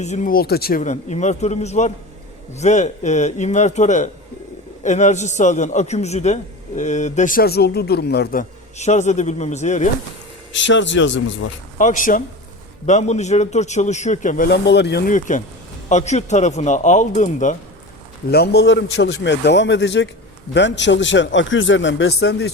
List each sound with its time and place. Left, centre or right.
0.0 s a man's voice: left
10.5 s a man's voice: left
11.8 s a man's voice: left
18.3 s a man's voice: left